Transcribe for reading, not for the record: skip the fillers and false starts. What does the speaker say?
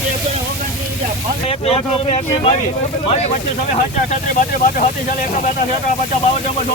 129 રૂપિયા, 21, 21 રૂપિયા, 21, 22, 22, 25, 26, 27, 38, 32, 32, 37, 40, 51, 42, 47, 51, 50, 52, 53.